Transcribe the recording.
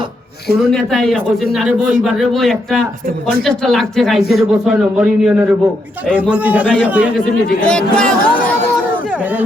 কোন নেতা ইয়া কইছেন না রে বউ, এবার রে বউ একটা 50টা লাখ টাকা আইছে রে বউ, 6 নম্বর ইউনিয়নের বউ, এই মন্ত্রী সাহেব ইয়া হইয়া গেছে নি? ঠিক আছে।